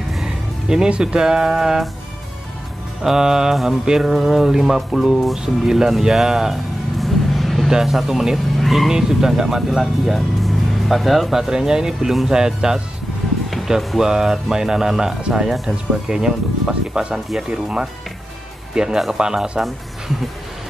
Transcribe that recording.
Ini sudah hampir 59 ya, sudah 1 menit. Ini sudah nggak mati lagi ya. Padahal baterainya ini belum saya cas, sudah buat mainan anak saya dan sebagainya untuk kipas-kipasan dia di rumah biar nggak kepanasan.